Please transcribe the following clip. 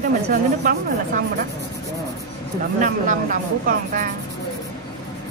Cái mình sơn cái nước bóng rồi là xong rồi đó. Lụm 55 đồng của con người ta.